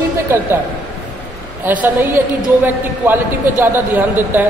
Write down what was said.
पे करता है। ऐसा नहीं है कि जो व्यक्ति क्वालिटी पे ज़्यादा ध्यान देता है।